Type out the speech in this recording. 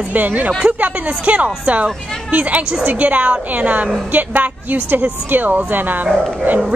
Been, you know, cooped up in this kennel, so he's anxious to get out and get back used to his skills and